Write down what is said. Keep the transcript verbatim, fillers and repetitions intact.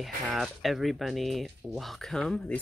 We have Every Bunny Welcome. These